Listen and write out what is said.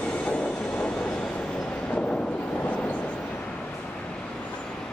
(no speech)